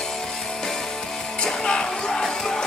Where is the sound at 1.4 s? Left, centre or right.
Centre.